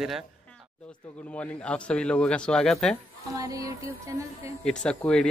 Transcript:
है। दोस्तों good morning, आप सभी लोगों का स्वागत है हमारे YouTube channel पे। It's Akku.